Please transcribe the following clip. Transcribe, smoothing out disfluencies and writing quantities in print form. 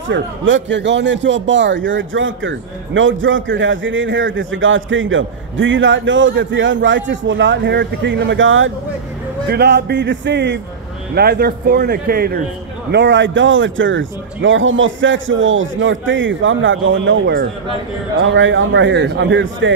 Look, you're going into a bar. You're a drunkard. No drunkard has any inheritance in God's kingdom. Do you not know that the unrighteous will not inherit the kingdom of God? Do not be deceived. Neither fornicators, nor idolaters, nor homosexuals, nor thieves. I'm not going nowhere. All right, I'm right here. I'm here to stay.